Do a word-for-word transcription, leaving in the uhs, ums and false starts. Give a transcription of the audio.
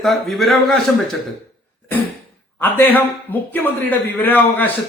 വിവരാവകാശം വെച്ചിട്ട് അദ്ദേഹം മുഖ്യമന്ത്രിയുടെ വിവരാവകാശ.